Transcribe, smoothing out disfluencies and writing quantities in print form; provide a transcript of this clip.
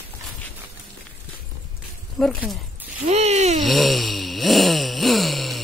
Burkina.